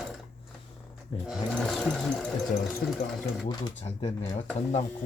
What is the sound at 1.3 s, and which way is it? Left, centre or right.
Sewing machine, centre.